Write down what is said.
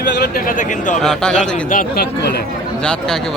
টাকাতে কিনতে হবে। হ্যাঁ, টাকাতে কিনতে। দাঁত কাক বলে। জাত কাকে।